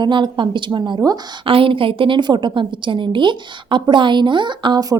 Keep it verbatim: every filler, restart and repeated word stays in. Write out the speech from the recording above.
నాలుగు పంపించమన్నారు. ఆయనకైతే నేను ఫోటో పంపించానండి. అప్పుడు ఆయన ఆ ఫోటో.